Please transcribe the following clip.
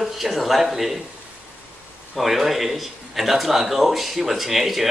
Just lively from your age, and not too long ago, she was a teenager.